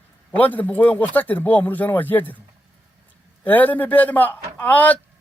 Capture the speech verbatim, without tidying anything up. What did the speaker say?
Ulan dedim bu koyun kostak dedim. Bu bunu canavar yer dedim. Elimi belime at.